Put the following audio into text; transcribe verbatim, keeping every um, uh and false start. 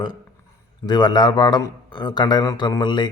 ഇത് വല്ലാർപാടം കണ്ടെയ്നർ ടെർമിനലിലേക്ക്.